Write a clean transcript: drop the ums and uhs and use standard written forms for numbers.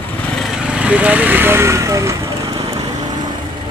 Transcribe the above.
भिखारी भिखारी भिखारी।